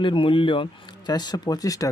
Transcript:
মূল্য 425 টাকা।